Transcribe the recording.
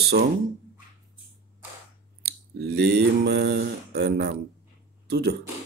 567.